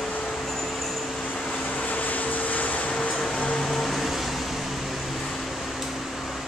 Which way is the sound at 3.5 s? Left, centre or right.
Centre.